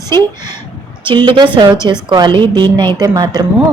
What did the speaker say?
చిల్డ్గా serve చేసుకోవాలి దీన్ని అయితే మాత్రము.